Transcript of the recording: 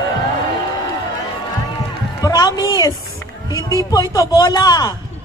Promise, hindi po ito bola.